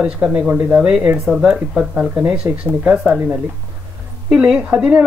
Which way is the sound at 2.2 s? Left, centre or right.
Centre.